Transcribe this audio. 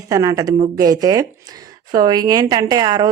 అంటది ముగ్గు అయితే. సో ఇంకేంటంటే ఆ రోజు.